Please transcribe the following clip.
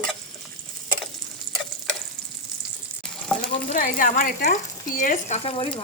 Hello বন্ধুরা, এই যে আমার এটা পেঁয়াজ কাঁচামরিচ।